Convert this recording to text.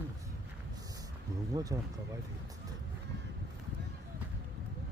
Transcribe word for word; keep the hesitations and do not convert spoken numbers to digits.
문경어장 한번 가봐야 되겠다.